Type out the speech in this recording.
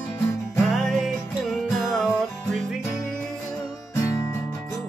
I cannot reveal.